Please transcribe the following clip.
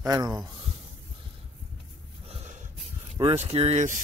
I don't know. We're just curious.